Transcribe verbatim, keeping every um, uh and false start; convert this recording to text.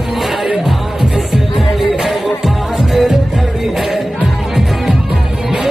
अरे बात से लड़ी है वो पास तेरे खड़ी है।